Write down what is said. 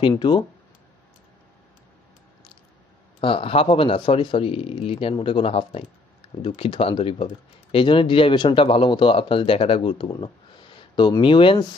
Into half হবে না, sorry sorry, linear মোডে কোনো হাফ নাই, দুঃখিত আন্তরিকভাবে। এই জন্য ডিরাইভেশনটা ভালো মতো আপনাদের দেখাটা গুরুত্বপূর্ণ। তো মিউ এন।